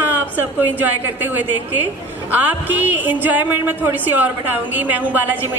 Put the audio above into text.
आप सबको एंजॉय करते हुए देख के आपकी एंजॉयमेंट मैं थोड़ी सी और बढ़ाऊंगी। मैं हूँ बालाजी।